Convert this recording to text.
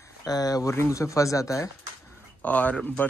वो रिंग उसमें फंस जाता है और बर्ड।